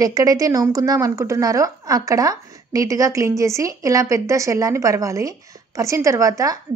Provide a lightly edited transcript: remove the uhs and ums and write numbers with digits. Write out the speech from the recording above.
ఎక్కడైతే నోముకుందాం అనుకుంటున్నారో అక్కడ నీట్గా క్లీన్ చేసి ఇలా పెద్ద షెల్లాన్ని పరవాలి. పరిచిన తర్వాత.